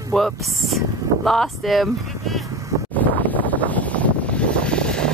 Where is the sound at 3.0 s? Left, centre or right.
Left.